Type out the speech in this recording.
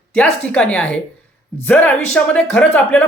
त्याच ठिकाणी आहे. जर आयुष्यामध्ये खरंच आपल्याला